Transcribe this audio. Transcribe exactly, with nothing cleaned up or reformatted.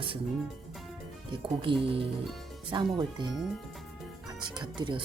고기 싸 먹을 때 같이 곁들여서.